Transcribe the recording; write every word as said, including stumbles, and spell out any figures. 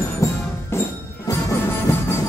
(no speech)